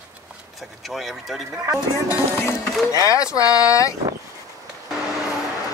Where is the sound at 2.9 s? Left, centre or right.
Left.